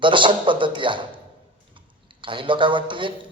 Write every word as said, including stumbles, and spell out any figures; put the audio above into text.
दर्शन पद्धती आहे. काही लोकांवरती एक.